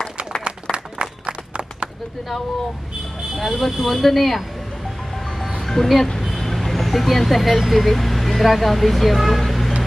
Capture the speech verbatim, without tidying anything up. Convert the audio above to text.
ಇವತ್ತು ನಾವು ನಲವತ್ತೊಂದನೆಯ ಪುಣ್ಯ ತಿಥಿ ಅಂತ ಹೇಳ್ತೀವಿ ಇಂದಿರಾ ಗಾಂಧೀಜಿಯವರು.